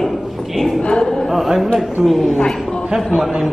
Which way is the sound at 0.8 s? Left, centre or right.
Left.